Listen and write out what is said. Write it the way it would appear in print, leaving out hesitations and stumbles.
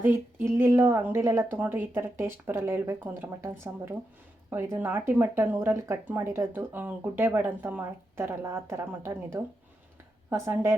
ಅದು ಇಲ್ಲಿಲ್ಲೋ ಅಂಗಡಿಲೆಲ್ಲ ತೊಗೊಂಡ್ರೆ ಈ ಥರ ಟೇಸ್ಟ್ ಬರಲ್ಲ ಹೇಳಬೇಕು ಅಂದ್ರೆ ಮಟನ್ ಸಾಂಬಾರು. ಇದು ನಾಟಿ ಮಟನ್, ಊರಲ್ಲಿ ಕಟ್ ಮಾಡಿರೋದು, ಗುಡ್ಡೆ ಬಾಡ್ ಅಂತ ಮಾಡ್ತಾರಲ್ಲ, ಆ ಥರ ಮಟನ್ ಇದು. ಸಂಡೇ.